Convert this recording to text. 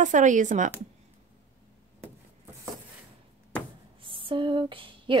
That'll use them up. So cute.